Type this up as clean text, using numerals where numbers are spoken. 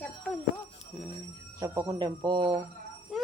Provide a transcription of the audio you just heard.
చెప్పను. చెప్పకుంటే పో.